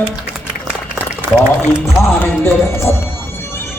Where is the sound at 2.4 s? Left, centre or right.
Left.